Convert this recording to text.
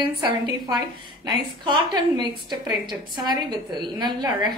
75. Nice cotton mixed printed saree with நல்ல அழகான.